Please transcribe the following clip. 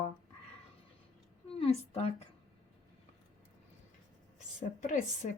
Ось так. Все присипаємо.